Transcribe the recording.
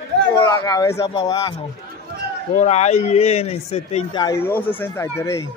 Con la cabeza para abajo. Por ahí viene 72-63.